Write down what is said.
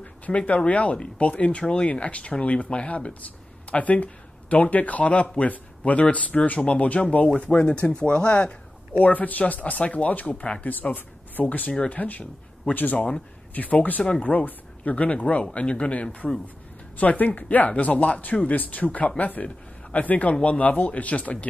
to make that a reality, both internally and externally with my habits. I think don't get caught up with whether it's spiritual mumbo jumbo with wearing the tinfoil hat, or if it's just a psychological practice of focusing your attention, which is on, if you focus it on growth, you're going to grow and you're going to improve. So I think, yeah, there's a lot to this 2-cup method. I think on one level, it's just, again,